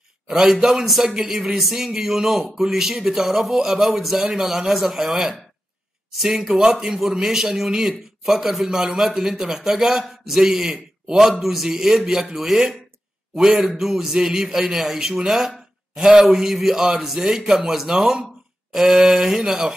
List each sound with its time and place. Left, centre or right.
0.3 s a man's voice: centre
5.1 s a man's voice: centre